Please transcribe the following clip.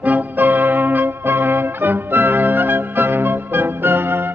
(no speech)